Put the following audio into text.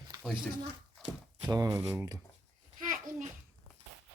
Ha işte. Tamam evde buldu. Ha, اینه.